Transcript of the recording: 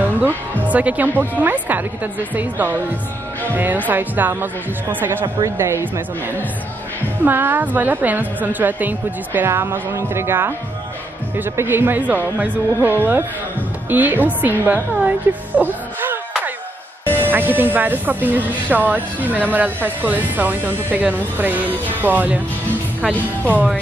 Só que aqui é um pouquinho mais caro, aqui tá 16 dólares. No site da Amazon a gente consegue achar por 10 mais ou menos. Mas vale a pena se você não tiver tempo de esperar a Amazon entregar. Eu já peguei mais, ó, mais o Olaf e o Simba. Ai, que fofo. Caiu. Aqui tem vários copinhos de shot. Meu namorado faz coleção, então eu tô pegando uns pra ele. Tipo, olha, Califórnia.